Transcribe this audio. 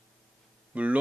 물론.